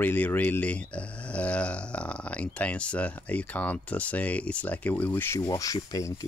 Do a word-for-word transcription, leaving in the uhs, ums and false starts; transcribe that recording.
Really, really uh, intense. Uh, you can't say it's like a wishy-washy pink.